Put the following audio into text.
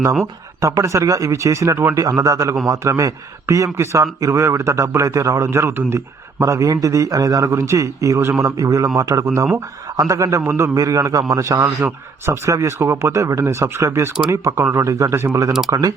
తప్పనిసరిగా ఇవి చేసినటువంటి అన్నదాతలకు మాత్రమే PM Kisan 20వ విడత డబ్బులు అయితే రావడం జరుగుతుంది. మరి అవి ఏంటిది అనే దాని గురించి ఈరోజు మనం ఈ వీడియోలో మాట్లాడుకుందాము. అంతకంటే ముందు మీరు కనుక మన ఛానల్స్ను సబ్స్క్రైబ్ చేసుకోకపోతే వెంటనే సబ్స్క్రైబ్ చేసుకొని పక్కన ఉన్నటువంటి గంట సింబల్ అయితే నొక్కండి.